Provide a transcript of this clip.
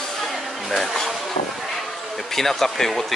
네. 비나 카페 요것도.